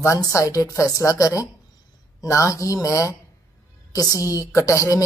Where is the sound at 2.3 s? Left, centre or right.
Left.